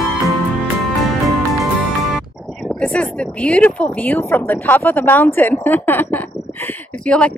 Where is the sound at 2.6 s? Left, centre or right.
Centre.